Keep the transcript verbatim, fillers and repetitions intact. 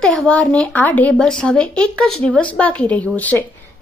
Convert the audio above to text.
તહેવારને આડે બસ હવે એક જ દિવસ બાકી રહ્યો છે.